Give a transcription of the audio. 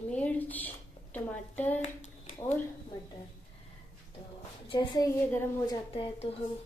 मिर्च, टमाटर और मटर। तो जैसे ही ये गर्म हो जाता है तो हम